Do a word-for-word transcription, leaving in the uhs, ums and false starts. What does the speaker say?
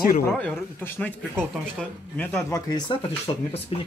Я говорю, то, что, знаете, прикол в том, что у меня, да, два колеса по тысяче шестьсот, мне, по не.